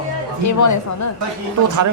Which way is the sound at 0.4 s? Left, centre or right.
Left.